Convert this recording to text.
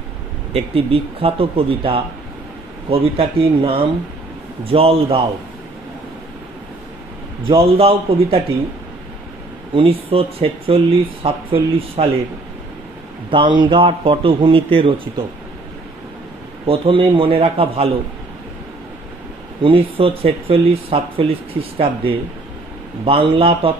একটি বিখ্যাত কবিতা, কবিতাটির নাম জল দাও। জল দাও কবিতাটি 1946-47 সালের দাঙ্গার পটভূমিতে রচিত। প্রথমেই মনে রাখা ভালো, 1946-47 খ্রিস্টাব্দে বাংলা তথা